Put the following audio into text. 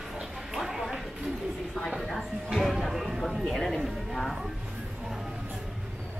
嗰一個咧就專食晒其他 CPN 啊嗰啲嘢咧，你明唔明啊？